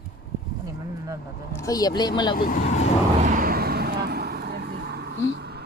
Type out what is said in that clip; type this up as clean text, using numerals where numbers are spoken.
อันนี้มันนั่นเหรอ เขาเหยียบเละเมื่อละวึก อืม